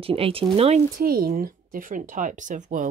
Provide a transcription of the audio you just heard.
18, 19 different types of wool.